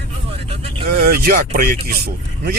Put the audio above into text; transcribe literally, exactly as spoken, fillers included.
Говорите? От за що? Е, як про який суд? Ну.